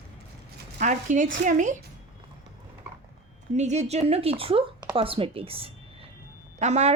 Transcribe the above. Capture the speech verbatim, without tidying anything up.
আর কিনেছি আমি নিজের জন্য কিছু কসমেটিক্স। আমার।